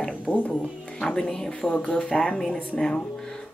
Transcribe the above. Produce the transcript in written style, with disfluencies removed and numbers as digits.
Got a boo-boo. I've been in here for a good 5 minutes now.